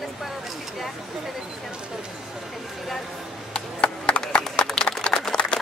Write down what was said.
Les puedo decir ya, ustedes dijeron todo. Felicidades.